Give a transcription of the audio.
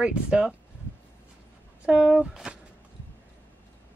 Great stuff. So.